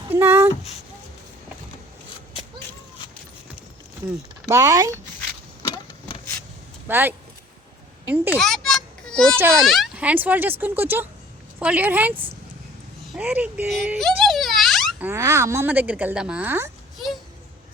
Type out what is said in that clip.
చిన్న bye bye. ఏంటి, కూర్చోవాలి. హ్యాండ్స్ ఫోల్డ్ చేసుకుని కూర్చో. Fold your hands. Very good. అమ్మమ్మ దగ్గరికి వెళ్దామా?